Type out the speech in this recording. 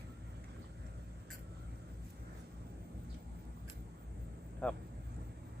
ครับ